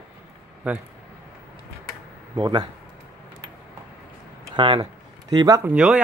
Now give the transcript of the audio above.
Đây. Một này. Hai này. Thì bác nhớ.